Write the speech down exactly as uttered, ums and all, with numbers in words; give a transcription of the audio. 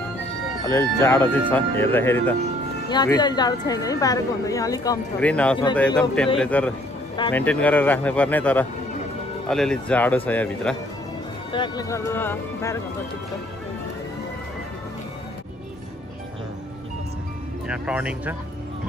अलिअलि जाडो चाहिँ छ हेर्दाखेरि त। यहाँ चाहिँ अलिक जाडो छैन है, बाहिरको भन्दा यहाँ अलिक कम छ। ग्रिन हाउसमा त एकदम टेम्परेचर मेन्टेन गरेर राख्नुपर्ने, तर अलिअलि जाडो छ यहाँभित्र। प्याकले गर्दा बाहिरको भन्दा ठिक छ। यहाँ टर्निङ छ।